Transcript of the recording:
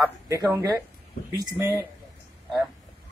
आप देखे होंगे बीच में।